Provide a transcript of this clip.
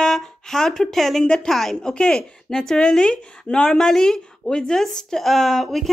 How to telling the time. Okay, naturally, normally we just we can.